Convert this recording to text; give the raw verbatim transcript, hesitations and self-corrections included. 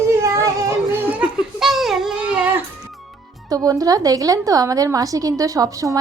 তো বন্ধুরা দেখলেন তো, আমাদের মাসি কিন্তু সব সময়।